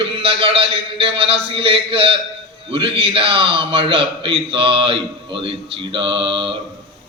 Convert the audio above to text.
കടലിന്റെ മനസ്സിലേക്ക് ഉരുകിനാ മഴ പെയ്തായി പതിച്ചിടാം.